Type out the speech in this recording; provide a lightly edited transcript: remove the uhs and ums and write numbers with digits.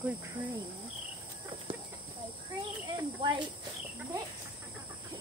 Cream. Like cream and white mixed.